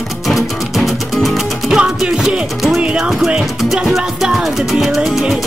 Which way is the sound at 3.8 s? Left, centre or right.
Centre.